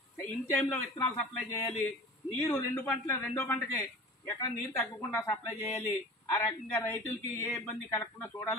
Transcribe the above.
In టైంలో విత్తనాలు supply చేయాలి. నీరు రెండు పంటలు రెండో పంటకి ఎక్కడ నీరు తగ్గకుండా సప్లై చేయాలి. ఆ రకంగా రైతులకి ఏ ఇబ్బంది కలగకుండా చూడాలి.